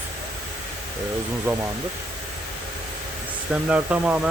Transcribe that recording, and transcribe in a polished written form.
Uzun zamandır. Sistemler tamamen